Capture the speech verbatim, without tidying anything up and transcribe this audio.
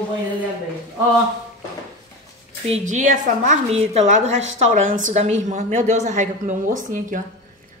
O banheiro ali aberto. Ó, pedi essa marmita lá do restaurante da minha irmã. Meu Deus, a Raika comeu um ossinho aqui, ó.